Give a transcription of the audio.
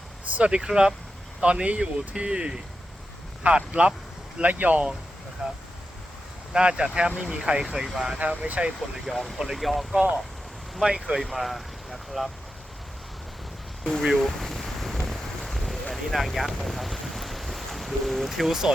สวัสดีครับ ตอนนี้อยู่ที่ หาดลับระยองนะครับ น่าจะแทบไม่มีใครเคยมา ถ้าไม่ใช่คนระยอง คนระยองก็ไม่เคยมานะครับ ดูวิว นี่อันนี้นางยักษ์นะครับ ดูทิวสน